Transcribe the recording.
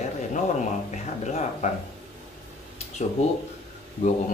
Ya normal, pH 8, suhu 2,5.